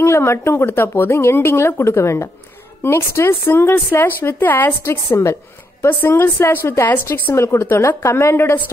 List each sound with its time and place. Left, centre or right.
0.0 s speech: left